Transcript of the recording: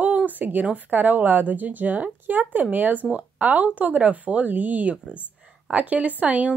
Conseguiram ficar ao lado de Can, que até mesmo autografou livros. Aquele saindo.